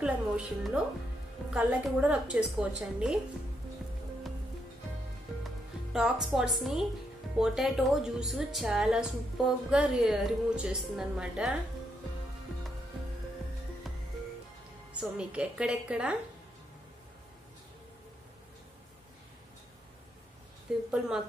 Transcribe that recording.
మోషన్లో కళ్ళకి కూడా రబ్ చేసుకోవచ్చండి. డార్క్ స్పాట్స్ని పొటాటో జ్యూస్ చాలా సూపర్గా రిమూవ్ చేస్తుంది అనమాట. సో మీకు ఎక్కడెక్కడ పింపుల్ మార్క్